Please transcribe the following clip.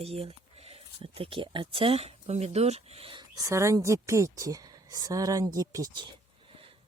Їли. От такі. А це помідор Сарандіпіті. Сарандіпіті.